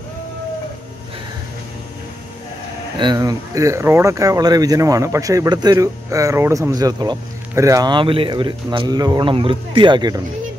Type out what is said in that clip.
റോഡൊക്കെ വളരെ വിജനമാണ്. പക്ഷേ ഇവിടുത്തെ ഒരു റോഡ് സംബന്ധിച്ചിടത്തോളം രാവിലെ അവർ നല്ലോണം വൃത്തിയാക്കിയിട്ടുണ്ട്.